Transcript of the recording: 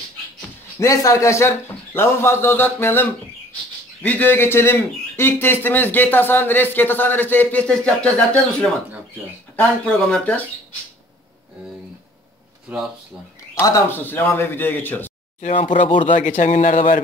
Neyse arkadaşlar, lafı fazla uzatmayalım. Videoya geçelim. İlk testimiz GTA San Andreas. GTA San Andreas'te FPS test yapacağız. Yapacağız mı Süleyman? Yapacağız. Hangi program yapacağız? Fraps'la. Adamsın Süleyman ve videoya geçiyoruz. Süleyman Pro burada. Geçen günlerde bayağı